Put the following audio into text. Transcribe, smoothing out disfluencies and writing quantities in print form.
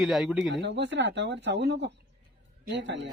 गेली आई? कुठे गेली? बस रे, हातावर चावू नको. हे खाली.